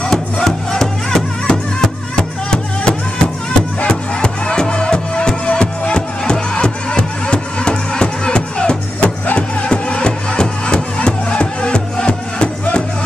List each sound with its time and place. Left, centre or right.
0.0 s music: centre
9.2 s music: left
9.7 s music: left